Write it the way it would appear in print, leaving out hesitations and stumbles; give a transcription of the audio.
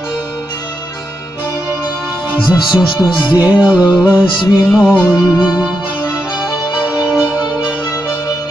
За все, что сделалось виною.